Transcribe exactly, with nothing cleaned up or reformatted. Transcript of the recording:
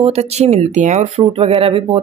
बहुत अच्छी मिलती हैं और फ्रूट वगैरह भी बहुत।